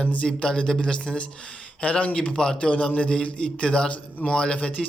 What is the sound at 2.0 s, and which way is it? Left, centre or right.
Speech, left.